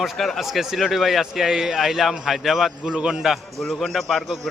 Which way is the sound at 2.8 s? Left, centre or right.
Centre.